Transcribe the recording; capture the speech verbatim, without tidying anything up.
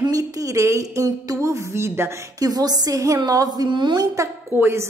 Permitirei em tua vida que você renove muita coisa.